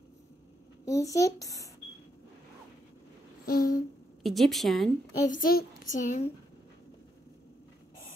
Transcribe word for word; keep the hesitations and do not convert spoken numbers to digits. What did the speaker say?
Egypt and Egyptian. Egyptian.